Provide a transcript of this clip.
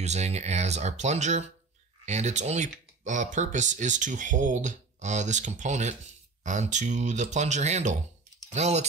Using as our plunger, and its only purpose is to hold this component onto the plunger handle. Now let's